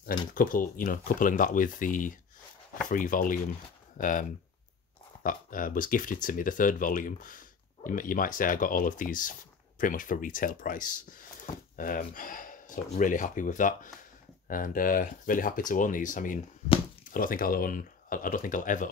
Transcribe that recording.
And coupling that with the free volume that was gifted to me, the third volume, you might say I got all of these pretty much for retail price. So really happy with that, and really happy to own these. I mean, I don't think I'll ever